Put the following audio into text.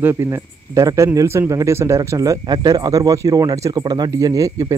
அப்படின்னு. Director Nelson Venkatesan டைரக்ஷனில் actor அகர்வா ஹீரோவா நடிச்சிருக்க படம் தான் டிஎன்ஏ. இப்போ.